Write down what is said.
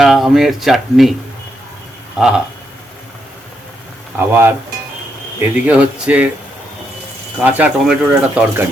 আমের চাটনি, আহা। আবার এদিকে হচ্ছে কাঁচা টমেটোর একটা তরকারি।